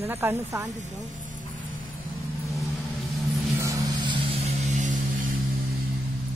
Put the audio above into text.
இல்லைன்னா கண்ணு சாஞ்சிடும்.